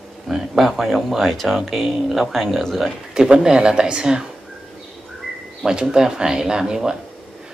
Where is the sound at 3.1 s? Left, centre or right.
Centre.